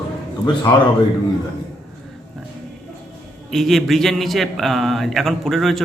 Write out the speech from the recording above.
তবে সার হবে এইটুকুনি জানি। এই যে ব্রিজের নিচে এখন পড়ে রয়েছে।